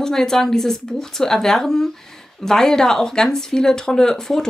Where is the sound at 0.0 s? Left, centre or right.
Centre.